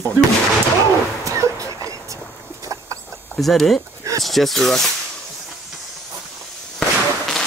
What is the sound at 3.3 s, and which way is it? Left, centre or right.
Speech, centre.